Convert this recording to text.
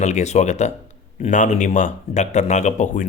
ಚಾನಲ್ಗೆ ಸ್ವಾಗತ. ನಾನು ನಿಮ್ಮ ಡಾಕ್ಟರ್ ನಾಗಪ್ಪ ಹೂವಿನ.